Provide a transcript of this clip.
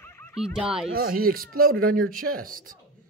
He dies. Oh, he exploded on your chest.